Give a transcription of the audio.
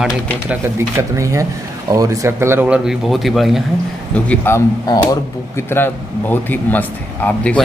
है, कोई तरह का दिक्कत नहीं है। और इसका कलर वलर भी बहुत ही बढ़िया है, जो कि और बुक की तरह बहुत ही मस्त है। आप देख।